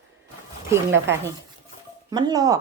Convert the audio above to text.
ทิ้งแล้วค่ะนี่ มันลอก